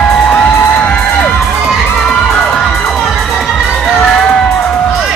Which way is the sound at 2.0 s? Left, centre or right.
Centre.